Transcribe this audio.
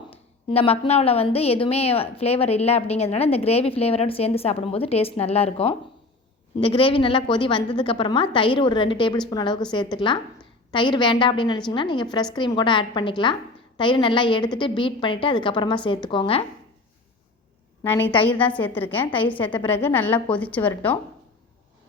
இந்த மக்னாவில் வந்து எதுவுமே ஃப்ளேவர் இல்லை அப்படிங்கிறதுனால இந்த கிரேவி ஃப்ளேவரோடு சேர்ந்து சாப்பிடும்போது டேஸ்ட் நல்லாயிருக்கும். இந்த கிரேவி நல்லா கொதி வந்ததுக்கப்புறமா தயிர் ஒரு 2 டேபிள் ஸ்பூன் அளவுக்கு சேர்த்துக்கலாம். தயிர் வேண்டாம் அப்படின்னு நினச்சிங்கன்னா நீங்கள் ஃப்ரெஷ் க்ரீம் கூட ஆட் பண்ணிக்கலாம். தயிர் நல்லா எடுத்துகிட்டு பீட் பண்ணிவிட்டு அதுக்கப்புறமா சேர்த்துக்கோங்க. நான் இன்றைக்கி தயிர் தான் சேர்த்துருக்கேன். தயிர் சேர்த்த பிறகு நல்லா கொதித்து வரட்டும்.